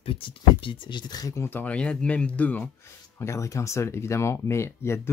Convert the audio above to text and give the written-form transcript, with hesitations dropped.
Petite pépite, j'étais très content. Alors il y en a même deux, hein. On regarderai qu'un seul évidemment, mais il y a deux.